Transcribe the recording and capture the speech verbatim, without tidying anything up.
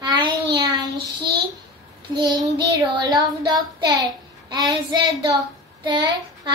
I am Yanshi, playing the role of doctor. As a doctor,